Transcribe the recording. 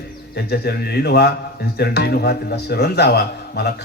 त्यांच्या चरणी लीन व्हा, त्यांच्या चरणी लीन व्हा, त्यांना शरण जावा. मला.